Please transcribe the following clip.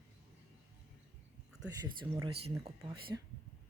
Хто ще в цьому році не купався?